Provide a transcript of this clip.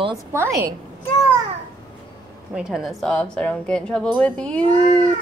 It's flying. Let me turn this off so I don't get in trouble with you.